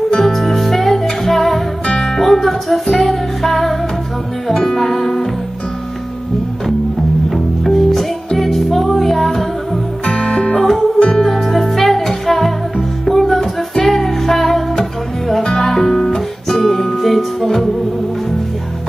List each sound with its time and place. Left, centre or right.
0.2 s music: centre
7.2 s music: centre
7.7 s music: centre
10.0 s music: centre
10.6 s music: centre